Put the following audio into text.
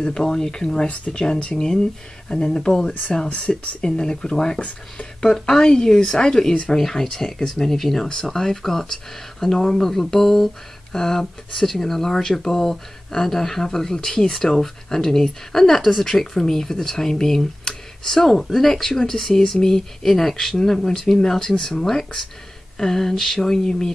The bowl you can rest the tjanting in, and then the bowl itself sits in the liquid wax. But I don't use very high tech, as many of you know, so I've got a normal little bowl sitting in a larger bowl, and I have a little tea stove underneath, and that does a trick for me for the time being. So the next you're going to see is me in action. I'm going to be melting some wax and showing you me.